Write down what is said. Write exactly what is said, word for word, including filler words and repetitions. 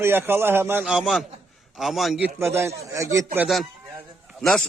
Yakala hemen aman. Aman gitmeden e, gitmeden. Nasıl?